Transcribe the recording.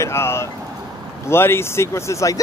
Bloody sequences. Like,